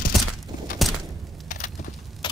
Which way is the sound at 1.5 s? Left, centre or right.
Left.